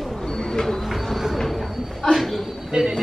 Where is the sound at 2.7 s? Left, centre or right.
Right.